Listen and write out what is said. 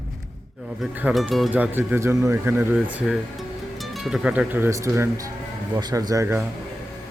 অপেক্ষারত যাত্রীদের জন্য এখানে রয়েছে ছোটোখাটো একটা রেস্টুরেন্ট, বসার জায়গা।